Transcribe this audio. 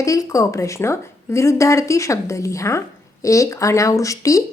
क प्रश्न, विरुद्धार्थी शब्द लिहा. 1 अनावृष्टी.